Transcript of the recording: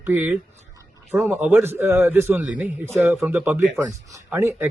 Paid from our this only न्ही, it's from the public funds. आणि.